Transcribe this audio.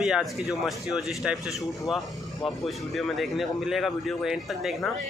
आज की जो मस्ती हो, जिस टाइप से शूट हुआ वो आपको इस वीडियो में देखने को मिलेगा। वीडियो को एंड तक देखना।